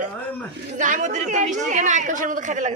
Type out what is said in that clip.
যার মধ্যে মিষ্টি কেন আকাশের মতো খেতে লাগে।